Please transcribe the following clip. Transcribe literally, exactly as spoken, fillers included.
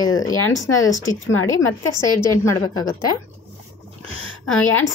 ಹ್ಯಾಂಡ್ಸ್ನ stitch ಮಾಡಿ ಮತ್ತೆ side joint ಮಾಡಬೇಕಾಗುತ್ತೆ. ಹ್ಯಾಂಡ್ಸ್.